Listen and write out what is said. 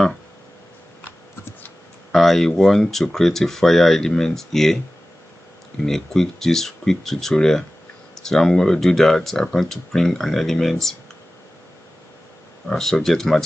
Now I want to create a fire element here in this quick tutorial. So I'm going to do that. I'm going to bring an element, a subject matter.